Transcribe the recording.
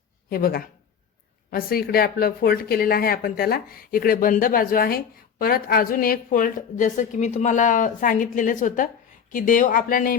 हे बघा, असं इकडे आपलं फोल्ड केलेलं आहे आपण त्याला. इकडे बंद बाजू आहे. परत अजून एक फोल्ड, जसं की मी तुम्हाला सांगितलेलंच होतं की देव आपल्या नेहमी.